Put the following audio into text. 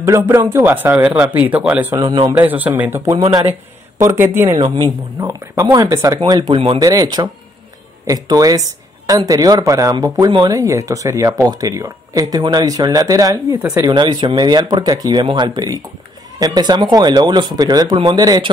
Los bronquios, vas a ver rapidito cuáles son los nombres de esos segmentos pulmonares porque tienen los mismos nombres. Vamos a empezar con el pulmón derecho. Esto es anterior para ambos pulmones y esto sería posterior. Esta es una visión lateral y esta sería una visión medial porque aquí vemos al pedículo. Empezamos con el lóbulo superior del pulmón derecho.